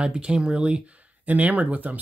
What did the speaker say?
I became really enamored with them.